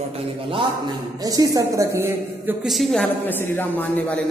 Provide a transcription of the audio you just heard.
लौटाने वाला नहीं। ऐसी शर्त रखी है जो किसी भी हालत में श्री राम मानने वाले।